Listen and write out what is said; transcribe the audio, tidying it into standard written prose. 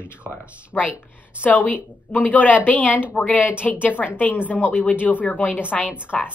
Each class. Right. So when we go to a band, we're going to take different things than what we would do if we were going to science class.